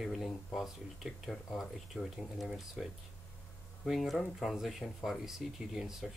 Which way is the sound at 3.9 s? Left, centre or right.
Centre.